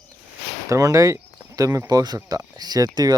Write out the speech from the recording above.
तर मंडळी, तुम्ही पाहू शकता शेती.